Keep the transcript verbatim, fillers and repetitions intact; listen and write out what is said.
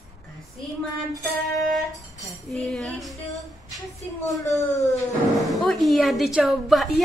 Kasih mata, kasih Iya. hidung, kasih mulut. Oh iya, dicoba. Iya.